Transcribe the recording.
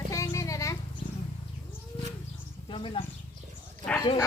แซงแน่เลยนะ เชื่อไหมล่ะ